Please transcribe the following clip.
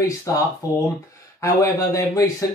Restart form. However, their recent